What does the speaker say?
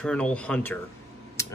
Colonel Hunter.